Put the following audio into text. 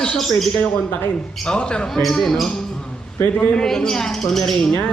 So, pwede kayo kontakin. Oo, sir. Pwede, no? Pwede kayo mag Pomeranian. Pomeranian.